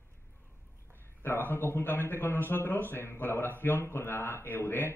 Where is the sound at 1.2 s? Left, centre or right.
Left.